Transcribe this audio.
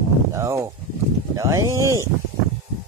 Đâu? Đấy.